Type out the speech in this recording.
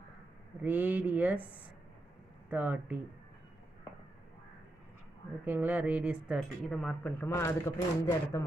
Radius 30. ஓகேங்களா? Radius 30 இதை mark பண்ணிட்டோமா? அதுக்கப்புறம் இந்த இடத்த.